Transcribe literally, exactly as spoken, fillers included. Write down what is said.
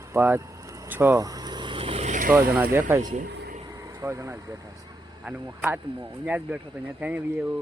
પાંચ, છ, છ જણા દેખાય છે. છ જણા જ બેઠા છે અને હું હાથમાં હું ત્યાં જ બેઠો હતો, ત્યાં ત્યાં.